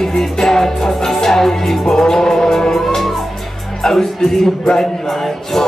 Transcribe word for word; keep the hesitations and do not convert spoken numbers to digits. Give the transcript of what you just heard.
Dad taught my Saturday boys. I was busy writing my toy.